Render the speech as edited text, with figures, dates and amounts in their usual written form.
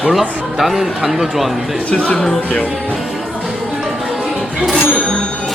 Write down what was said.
몰라? 나는 단 거 좋아하는데. 70 해볼게요.